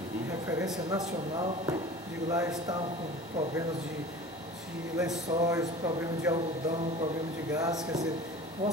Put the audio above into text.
Referência nacional, digo lá, estão com problemas de lençóis, problema de algodão, problema de gás, quer dizer, uma